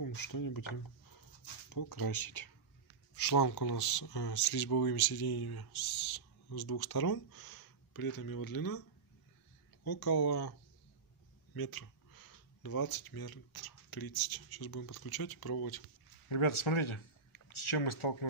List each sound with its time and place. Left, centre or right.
0.3 s speech: left
9.8 s speech: left
11.5 s speech: left
16.3 s speech: left